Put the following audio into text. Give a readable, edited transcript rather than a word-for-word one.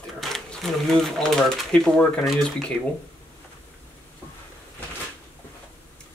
There. So I'm going to move all of our paperwork and our USB cable.